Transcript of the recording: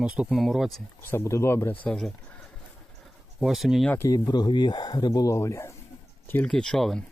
Наступному році все буде добре, все вже осінню ніякої берегові риболовлі. Тільки човен.